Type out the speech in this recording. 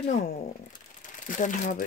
Genau. Und dann habe